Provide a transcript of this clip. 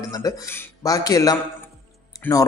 വരുന്നുണ്ട്. ബാക്കിയെല്ലാം.